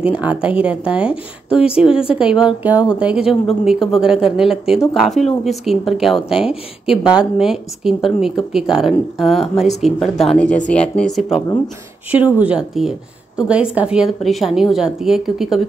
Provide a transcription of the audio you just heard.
दिन आता ही रहता है। तो इसी वजह से कई बार क्या होता है कि जब हम लोग मेकअप वगैरह करने लगते हैं तो काफ़ी लोगों की स्किन पर क्या होता है कि बाद में स्किन पर मेकअप के कारण हमारी स्किन पर दाने जैसे एक्ने जैसी प्रॉब्लम शुरू हो जाती है। तो गाइस काफ़ी ज़्यादा परेशानी हो जाती है, क्योंकि कभी।